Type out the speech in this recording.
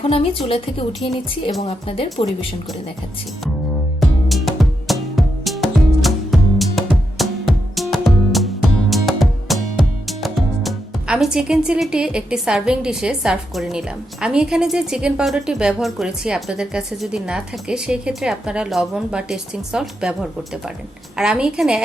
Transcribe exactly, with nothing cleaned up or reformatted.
এখন আমি চুলা থেকে উঠিয়ে নিচ্ছি এবং আপনাদের পরিবেশন করে দেখাচ্ছি। আমি চিকেন চিলিটি একটি সার্ভিং ডিশে সার্ভ করে নিলাম। আমি এখানে যে চিকেন পাউডারটি ব্যবহার করেছি, আপনাদের কাছে যদি না থাকে সেই ক্ষেত্রে আপনারা লবণ বা টেস্টিং সল্ট ব্যবহার করতে পারেন। আর আমি এখানে